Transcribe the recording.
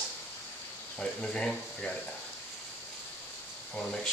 Wait, move your hand. I got it. I want to make